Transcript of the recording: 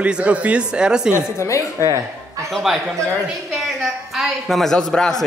Lista que eu fiz era assim. É assim também? É. Então vai, que a mulher... Eu treinei perna. Ai. Não, mas é os braços.